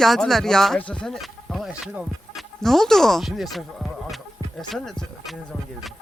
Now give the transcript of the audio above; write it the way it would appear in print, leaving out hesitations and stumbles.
Geldiler ya. Esra sen ama Esra da Ne oldu? Şimdi Esra ne zaman geldi?